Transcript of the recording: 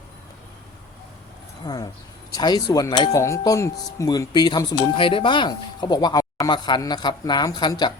ใช้ส่วนไหนของต้นหมื่นปีทำสมุนไพรได้บ้าง เขาบอกว่าเอามาคั้นนะครับ น้ำคั้นจาก